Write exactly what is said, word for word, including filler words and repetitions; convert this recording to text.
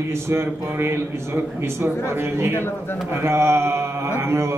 ईश्वर पौडेल, ईश्वर ईश्वर पौडेलजी र हाम्रो।